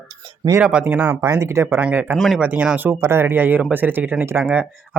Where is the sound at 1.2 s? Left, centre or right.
Right.